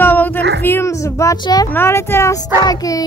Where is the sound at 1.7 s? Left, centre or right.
Left.